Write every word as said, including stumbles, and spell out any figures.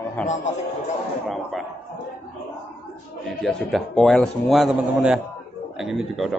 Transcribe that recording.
Rampas. Ini dia sudah poel semua teman-teman ya. Yang ini juga udah.